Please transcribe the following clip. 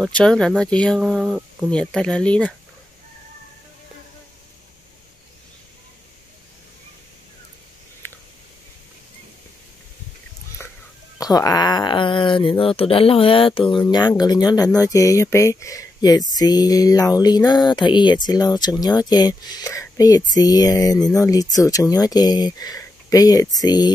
Trơn là nó chỉ cũng nhẹ tay là lý nè. Khó à nên nó tôi đã lo á, tôi nhang cái nhón là nó chỉ bé vậy gì lâu li nó thấy vậy gì lâu chẳng nhớ chứ bé vậy gì nên nó lý chủ chẳng nhớ chứ bé vậy gì.